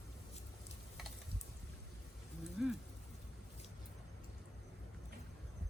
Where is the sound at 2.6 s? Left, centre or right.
Centre.